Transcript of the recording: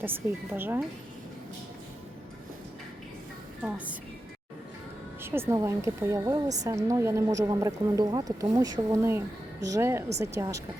Своїх бажань. Ось. Щось новеньке появилося, але я не можу вам рекомендувати, тому що вони вже в затяжках.